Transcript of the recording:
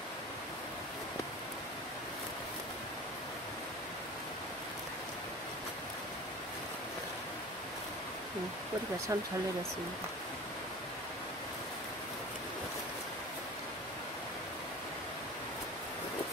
뿌리가 참 잘 내렸습니다.